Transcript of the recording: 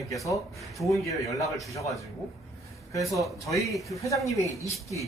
께서 좋은 기회에 연락을 주셔가지고, 그래서 저희 그 회장님이 20기